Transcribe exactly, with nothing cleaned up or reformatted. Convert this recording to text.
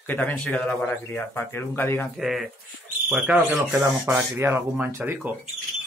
Que también se quedará para criar, para que nunca digan que, pues claro que nos quedamos para criar algún manchadico.